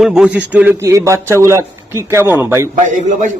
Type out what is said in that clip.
মূল বৈশিষ্ট্য হলো কি, এই বাচ্চাগুলা কি কেমন ভাই? ভাই এগুলো ভাই।